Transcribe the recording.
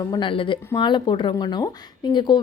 ரொம்ப நல்லது. மாலை போடுறவங்கனும் நீங்கள்.